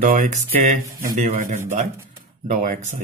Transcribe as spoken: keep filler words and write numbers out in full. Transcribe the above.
Dou x k divided by dou x i.